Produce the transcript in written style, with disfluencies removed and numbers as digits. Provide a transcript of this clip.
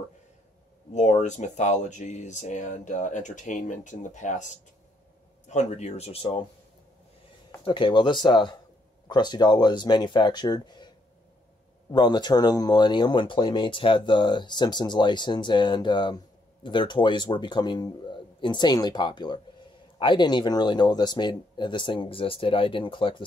Lores, mythologies, and entertainment in the past 100 years or so. Okay, well, this Krusty doll was manufactured around the turn of the millennium when Playmates had the Simpsons license and their toys were becoming insanely popular. I didn't even really know this thing existed. I didn't collect the